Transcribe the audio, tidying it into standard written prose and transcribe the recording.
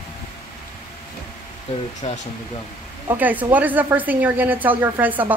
There were trash on the ground. Okay, so what is the first thing you're gonna tell your friends about?